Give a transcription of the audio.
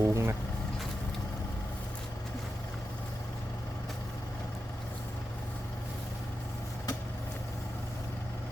งนะ